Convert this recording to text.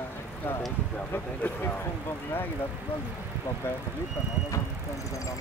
Ja, Dat denk ik wel, dat denk ik wel. Ik vond van zijn eigen dat wel wat beter liep en alles. En ik dan.